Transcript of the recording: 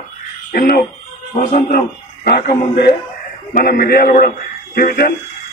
ఎన్నో స్వాతంత్రం రాకముందే మన మిర్యాలగూడ డివిజన్.